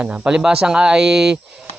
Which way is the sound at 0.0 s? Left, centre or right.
Right.